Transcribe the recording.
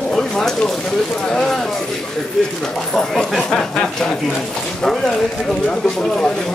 Uy, macho, te voy por acá.